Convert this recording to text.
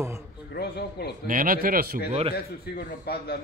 Skroz okolo. Ne na terasu, gore. Su sigurno padla.